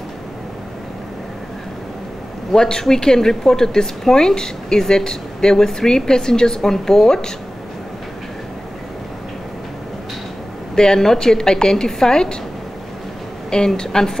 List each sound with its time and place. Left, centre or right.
2.5 s a woman's voice: centre
10.8 s a woman's voice: centre
13.7 s a woman's voice: centre